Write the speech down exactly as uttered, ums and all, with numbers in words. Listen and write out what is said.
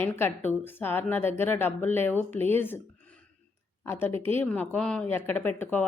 కట్టు. సార్, నా దగ్గర డబ్బులు లేవు, ప్లీజ్. అతడికి ముఖం ఎక్కడ పెట్టుకోవాలో.